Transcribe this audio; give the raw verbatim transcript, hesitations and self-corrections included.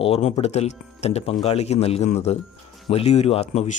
ഓർമ്മപ്പെടുത്തൽ തൻ്റെ പങ്കാളിക്ക് നൽകുന്നത് വലിയൊരു ആത്മവിശ്വാസം.